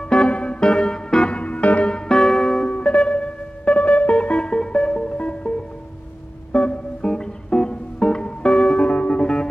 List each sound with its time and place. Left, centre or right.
0.0 s music: left
1.3 s music: left
1.9 s music: centre
7.0 s music: centre